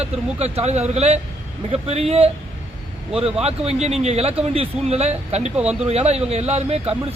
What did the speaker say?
திரு மு.க. ஸ்டாலின் அவர்களே, மிகப்பெரிய ஒரு வாக்கு வங்கியை நீங்க இழக்க வேண்டிய சூழ்நிலை கண்டிப்பா வந்துடும். ஏன்னா இவங்க எல்லாருமே கம்யூனிஸ்ட்.